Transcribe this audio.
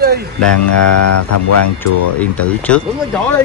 Đang tham quan chùa Yên Tử trước.